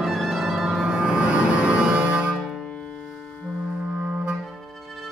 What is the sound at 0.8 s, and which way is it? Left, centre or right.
Music, centre.